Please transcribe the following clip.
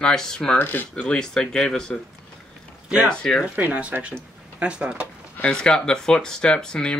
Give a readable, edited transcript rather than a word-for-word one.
Nice smirk. At least they gave us a face here. That's pretty nice, actually. Nice thought. And it's got the footsteps in the